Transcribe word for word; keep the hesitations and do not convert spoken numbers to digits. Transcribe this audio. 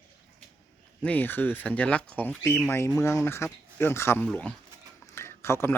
นี่คือสัญลักษณ์ของปีใหม่เมืองนะครับ เอื้องคำหลวง เขากำลัง